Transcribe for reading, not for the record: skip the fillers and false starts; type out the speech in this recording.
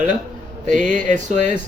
कळलं? तर हे SOS.